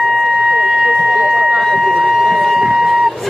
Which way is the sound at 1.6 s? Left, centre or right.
Centre.